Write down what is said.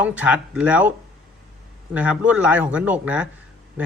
ต้องชัดแล้ว นะครับลวดลายของกระหนกนะ